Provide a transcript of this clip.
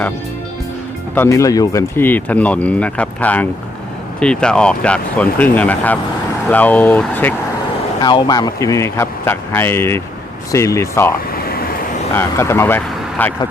ครับ ตอนนี้เราอยู่กันที่ถนนนะครับทาง ที่จะออกจากสวนผึ้งอะนะครับ เราเช็ค เอาท์มาเมื่อกี้นี้นะครับ จากไฮ ซีรีสอร์ท ก็จะมาแวะทานข้าว